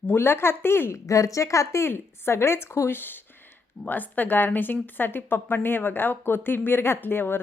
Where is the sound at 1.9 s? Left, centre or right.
Left.